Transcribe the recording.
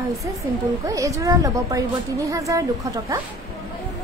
হৈছে চিম্পুলকৈ। এইযোৰা ল'ব পাৰিব 3200 টকা।